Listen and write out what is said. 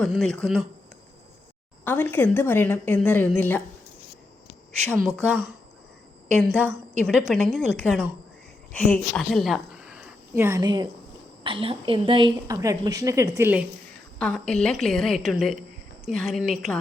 വന്ന് നിൽക്കുന്നു. അവനക്ക് എന്ത് പറയണം എന്നറിയുന്നില്ല. ഷമ്മുക്ക, എന്താ ഇവിടെ പിണങ്ങി നിൽക്കുകയാണോ? ഹേയ് അതല്ല, ഞാൻ അല്ല, എന്തായി അവിടെ അഡ്മിഷനൊക്കെ എടുത്തില്ലേ? ആ, എല്ലാം ക്ലിയർ ആയിട്ടുണ്ട്. ഞാനിനി ക്ലാസ്.